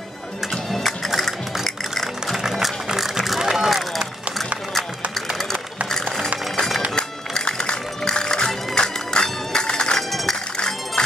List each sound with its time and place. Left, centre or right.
0.7 s music: centre
2.3 s music: centre
3.3 s a sound: centre
7.0 s music: centre
9.9 s music: centre
11.0 s music: left